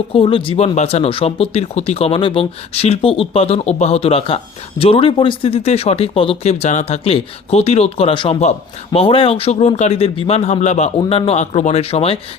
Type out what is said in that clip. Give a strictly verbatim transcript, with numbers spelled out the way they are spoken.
লক্ষ্য হল জীবন বাঁচানো, সম্পত্তির ক্ষতি কমানো এবং শিল্প উৎপাদন অব্যাহত রাখা। জরুরি পরিস্থিতিতে সঠিক পদক্ষেপ জানা থাকলে ক্ষতি রোধ করা সম্ভব। মহড়ায় অংশগ্রহণকারীদের বিমান হামলা বা অন্যান্য আক্রমণের সময়।